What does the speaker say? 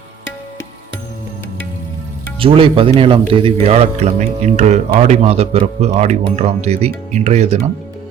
ஜூலை 17ஆம் தேதி வியாழக்கிழமை. இன்று ஆடி மாத பிறப்பு, ஆடி 1ஆம் தேதி. இன்றைய தினம்.